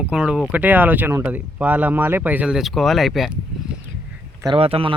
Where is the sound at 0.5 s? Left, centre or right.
Right.